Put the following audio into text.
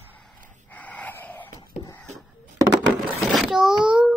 Chú.